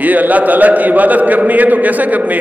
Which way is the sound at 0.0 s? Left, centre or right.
Right.